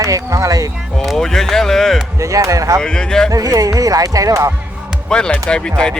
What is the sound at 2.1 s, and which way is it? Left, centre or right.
Speech, right.